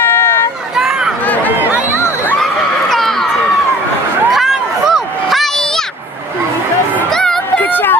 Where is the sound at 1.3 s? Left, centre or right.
Left.